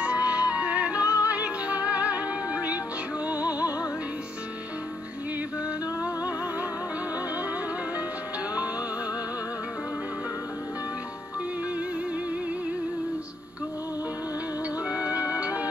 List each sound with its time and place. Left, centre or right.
0.0 s music: right
14.9 s music: right